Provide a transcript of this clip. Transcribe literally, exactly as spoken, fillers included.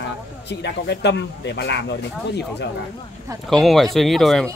Chị đã có cái tâm để mà làm rồi thì mình không có gì phải sợ cả. Không, không phải suy nghĩ đâu em ạ.